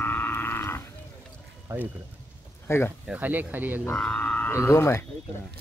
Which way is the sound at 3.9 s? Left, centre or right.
Centre.